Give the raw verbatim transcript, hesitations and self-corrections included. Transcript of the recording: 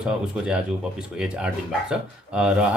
छ, उसको चाहिँ आज पपिसको एज आठ दिन भएको छ र।